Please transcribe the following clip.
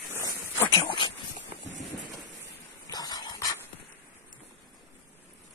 Okay, okay.